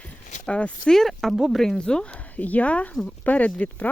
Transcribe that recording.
Сир або бринзу я перед відправкою.